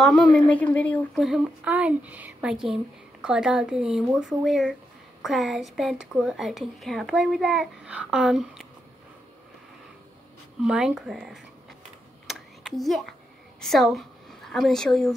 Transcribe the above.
I'm gonna be making videos with him on my game called Dog Warfare Crash Bandicoot. I think you cannot play with that. Minecraft. Yeah. So I'm gonna show you.